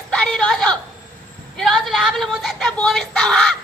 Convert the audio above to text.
ఈ రోజు ల్యాబ్లు మూసేస్తే భూమి ఇస్తావా?